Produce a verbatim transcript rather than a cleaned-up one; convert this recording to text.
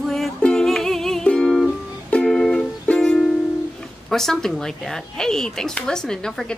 With me. Or something like that. Hey, thanks for listening. Don't forget